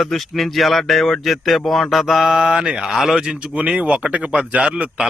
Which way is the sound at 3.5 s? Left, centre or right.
Right.